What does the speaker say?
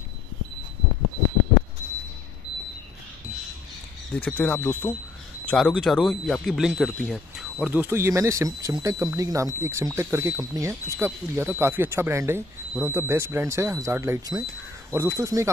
देख सकते हैं आप दोस्तों, चारों की चारों ये आपकी ब्लिंक करती हैं। और दोस्तों ये मैंने सिमटेक कंपनी के नाम, एक सिमटेक करके कंपनी है, उसका लिया था, काफ़ी अच्छा ब्रांड है, one of the best brands है हज़ार्ड लाइट्स में। और दोस्तों इसमें एक